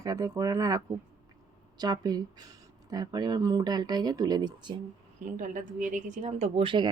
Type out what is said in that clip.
হাতে করে না খুব চাপের। তারপরে এবার মুগ ডালটা এই যে তুলে দিচ্ছি আমি। মুগ ডালটা ধুয়ে রেখেছিলাম তো বসে গেছে।